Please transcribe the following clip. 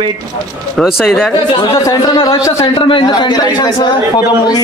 Rohit sir इधर। Centre में, Rohit sir centre में, in the centre for the movie.